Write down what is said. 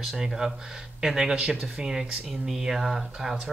Tarasenko, and then got shipped to Phoenix in the Kyle